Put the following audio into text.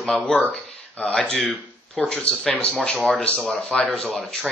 My work, I do portraits of famous martial artists, a lot of fighters, a lot of trainers.